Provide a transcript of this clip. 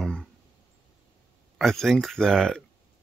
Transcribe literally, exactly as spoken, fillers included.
Um, I think that